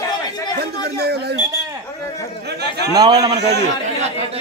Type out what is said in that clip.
बंद कर ले लाइव। ना हो ना, मने कह दिए।